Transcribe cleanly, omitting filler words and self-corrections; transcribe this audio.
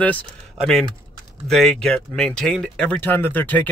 I mean, they get maintained every time that they're taken.